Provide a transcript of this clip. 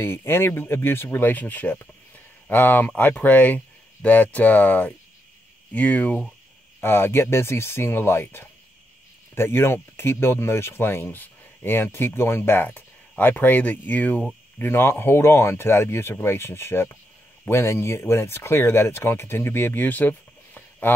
Any abusive relationship. I pray that you get busy seeing the light, that you don't keep building those flames and keep going back. I pray that you do not hold on to that abusive relationship when it's clear that it's going to continue to be abusive.